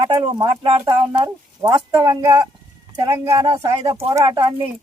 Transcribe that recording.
మాటలు మాట్లాడుతూ ఉన్నారు. వాస్తవంగా తెలంగాణ సాయుధ పోరాటాన్ని